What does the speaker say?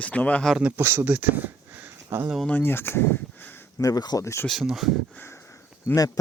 Нове гарне посадити. Але воно ніяк не виходить. Щось воно не.